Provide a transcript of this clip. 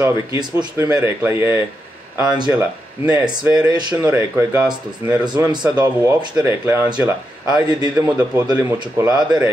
Čovjek, ispoštuj me, rekla je Anđela. Ne, sve je rešeno, rekao je Gaston. Ne razumem sad ovo uopšte, rekla je Anđela. Ajde da idemo da podelimo čokolade,